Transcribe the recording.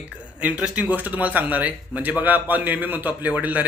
एक इंटरेस्टिंग गोष्ट तुम्हाला सांगणार आहे. म्हणजे बघा, आपण नेहमी म्हणतो आपले वडीलधारी.